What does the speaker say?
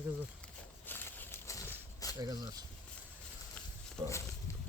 1000। 1000।